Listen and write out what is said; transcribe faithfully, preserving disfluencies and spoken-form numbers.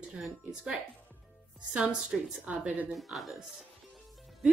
Return is great. Some streets are better than others.